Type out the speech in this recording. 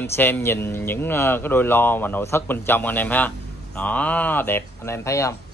Xem nhìn những cái đôi lo mà nội thất bên trong anh em ha. Đó, đẹp anh em thấy không?